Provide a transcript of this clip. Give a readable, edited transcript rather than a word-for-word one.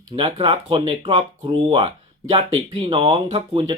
นะครับ คนในครอบครัวญาติพี่น้องถ้าคุณจะ